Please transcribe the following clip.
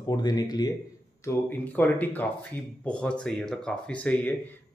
Support देने के लिए। तो इनकी क्वालिटी काफ़ी बहुत सही है, मतलब काफ़ी सही है।